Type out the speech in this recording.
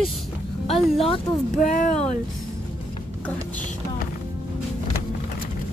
A lot of barrels. Gotcha.